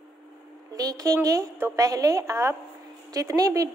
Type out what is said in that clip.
लिखेंगे तो पहले आप जितने भी